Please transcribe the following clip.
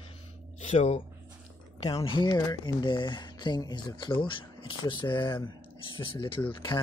So down here in the thing is a float. It's just a little can.